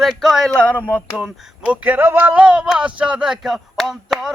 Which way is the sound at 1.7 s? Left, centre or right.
Right.